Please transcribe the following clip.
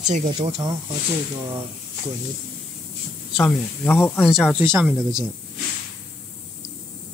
这个轴承和这个滚上面，然后按下最下面这个键。